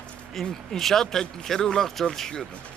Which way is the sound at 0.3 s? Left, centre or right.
Centre.